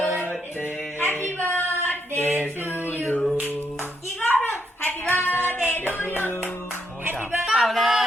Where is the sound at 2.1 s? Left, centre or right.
Right.